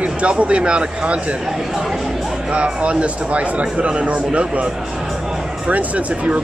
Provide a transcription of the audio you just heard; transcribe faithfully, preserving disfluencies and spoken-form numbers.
Double the amount of content uh, on this device that I could on a normal notebook. For instance, if you were